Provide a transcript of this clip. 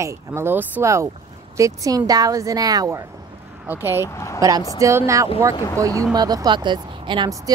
I'm a little slow. $15 an hour. Okay? But I'm still not working for you motherfuckers, and I'm still